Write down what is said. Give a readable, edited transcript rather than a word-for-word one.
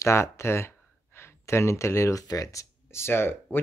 Start to turn into little threads. So what